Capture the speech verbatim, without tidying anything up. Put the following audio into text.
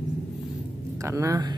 Karena